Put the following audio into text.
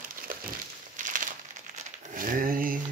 Ei.